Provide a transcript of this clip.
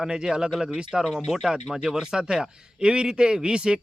અને જે અલગ અલગ વિસ્તારોમાં બોટાદમાં જે વરસાદ થયા, એવી રીતે 20